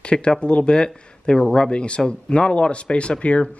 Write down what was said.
kicked up a little bit. They were rubbing, so not a lot of space up here.